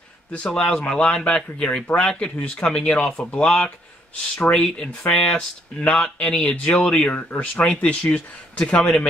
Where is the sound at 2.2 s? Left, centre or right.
Left.